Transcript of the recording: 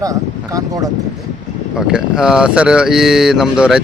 ಕಾನ್ಗೋಡ್ ಅಂತೇಳಿ. Okay sir, ಈ ನಮ್ಮದು ರೈತ.